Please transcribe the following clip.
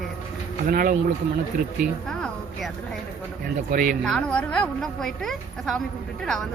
அதனால் உங்களுக்கு மன திருப்தி? ஓகே, அதெல்லாம் எனக்கு ஒன்றும் எந்த குறையும் இல்லை. நானும் வருவேன், உள்ளே போயிட்டு சாமி கும்பிட்டுட்டு நான் வந்து.